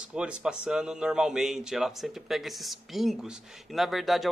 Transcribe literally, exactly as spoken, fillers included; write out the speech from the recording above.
Cores passando normalmente. Ela sempre pega esses pingos e na verdade.